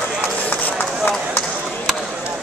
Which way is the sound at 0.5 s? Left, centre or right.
Left.